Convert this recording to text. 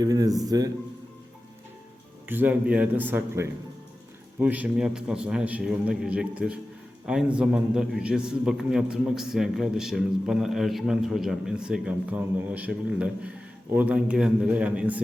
Evinizde güzel bir yerde saklayın. Bu işlemi yaptıktan sonra her şey yoluna girecektir. Aynı zamanda ücretsiz bakım yaptırmak isteyen kardeşlerimiz bana Ercüment Hocam Instagram kanalına ulaşabilirler. Oradan gelenlere, yani.